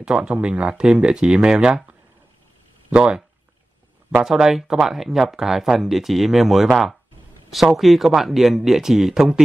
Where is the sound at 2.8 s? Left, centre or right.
Right.